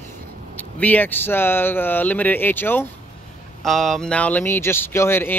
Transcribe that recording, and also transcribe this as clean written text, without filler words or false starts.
VX Limited HO. Now let me just go ahead.